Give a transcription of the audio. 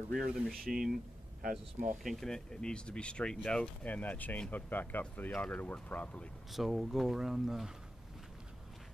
The rear of the machine has a small kink in it. It needs to be straightened out and that chain hooked back up for the auger to work properly. So we'll go around the